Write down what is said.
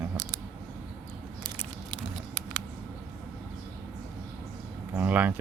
นะครับ ข้างล่างจะ